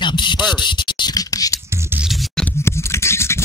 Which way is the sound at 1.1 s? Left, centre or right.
Left.